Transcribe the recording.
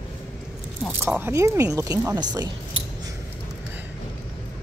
Oh, Cole, have you even been looking, honestly?